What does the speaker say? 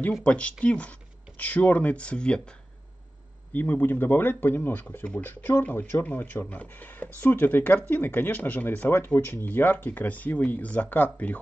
Почти в черный цвет. И мы будем добавлять понемножку все больше черного, черного, черного. Суть этой картины, конечно же, нарисовать очень яркий, красивый закат, переход.